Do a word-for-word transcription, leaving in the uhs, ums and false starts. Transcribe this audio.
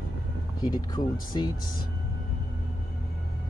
Heated cooled seats.